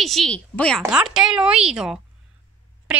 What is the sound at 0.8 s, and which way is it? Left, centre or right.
A woman's voice, centre.